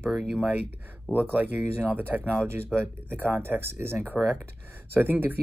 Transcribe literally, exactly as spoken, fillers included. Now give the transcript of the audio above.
You might look like you're using all the technologies, but the context isn't correct. So I think if you